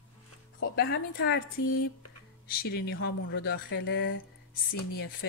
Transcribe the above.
خب به همین ترتیب شیرینی هامون رو داخل سینی.